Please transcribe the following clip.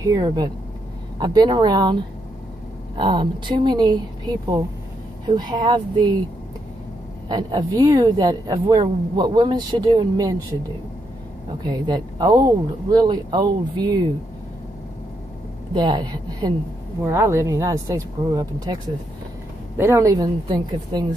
Here, but I've been around too many people who have a view that of where what women should do and men should do. Okay, that old, really old view that, and where I live in the United States, grew up in Texas, they don't even think of things.